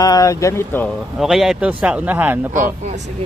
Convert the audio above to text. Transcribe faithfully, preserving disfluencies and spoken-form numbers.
Ganito. O kaya ito sa unahan, ano po? Opo, sige.